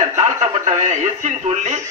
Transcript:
தாழ்த்தப்பட்டவன், எஸ்சின்னு சொல்லி.